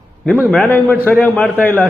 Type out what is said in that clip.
ನಿಮಗೆ ಮ್ಯಾನೇಜ್ಮೆಂಟ್ ಸರಿಯಾಗಿ ಮಾಡ್ತಾ ಇಲ್ಲ.